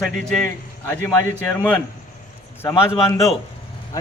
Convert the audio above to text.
सोसायटीचे आजी माजी चेअरमन, समाज बांधव.